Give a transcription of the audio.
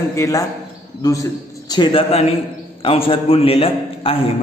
संख्येला छेदात आणि अंशात गुणलेलं आहे.